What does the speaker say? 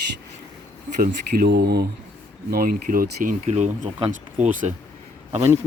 5 Kilo, 9 Kilo, 10 Kilo, so ganz große. Aber nicht.